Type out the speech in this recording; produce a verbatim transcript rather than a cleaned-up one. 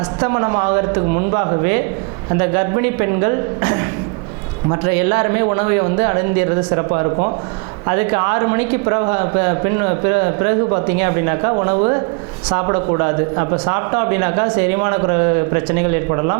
அஸ்தமனம் ஆகிறதுக்கு முன்பாகவே அந்த கர்ப்பிணி பெண்கள் மற்ற எல்லாருமே உணவை வந்து அருந்திடுறது சிறப்பாக இருக்கும். அதுக்கு ஆறு மணிக்கு பிறகு பின் பிறகு பார்த்தீங்க அப்படின்னாக்கா உணவு சாப்பிடக்கூடாது. அப்போ சாப்பிட்டோம் அப்படின்னாக்கா செரிமான பிரச்சனைகள் ஏற்படலாம்.